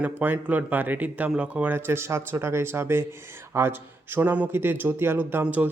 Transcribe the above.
Point লট বা রেডির দাম লক্ষ্য করা যাচ্ছে 700 টাকা হিসাবে। আজ সোনামুখীতে জ্যোতি আলুর দাম চলছে।